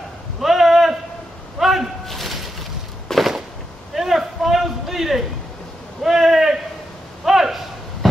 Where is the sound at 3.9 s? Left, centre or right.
Centre.